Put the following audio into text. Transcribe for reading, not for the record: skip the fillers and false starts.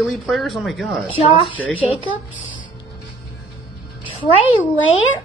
Elite players? Oh my god. Josh Jacobs. Trey Lance.